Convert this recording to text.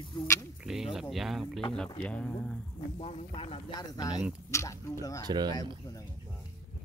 ភ្លេងឡាប់យ៉ាភ្លេងឡាប់យ៉ា ខ្ញុំបងនឹងបានឡាប់យ៉ាដោយសារដាក់គ្រូដល់ ច្រើន មុខទៅហ្នឹង។